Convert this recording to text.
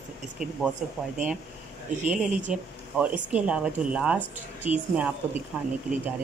इसके भी बहुत से फ़ायदे हैं, ये ले लीजिए। और इसके अलावा जो लास्ट चीज़ मैं आपको दिखाने के लिए जा रही हूँ।